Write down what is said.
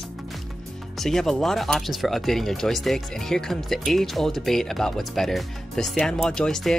So you have a lot of options for updating your joysticks, and here comes the age-old debate about what's better, the Sanwa joystick